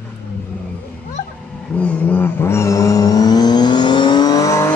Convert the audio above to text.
(no speech)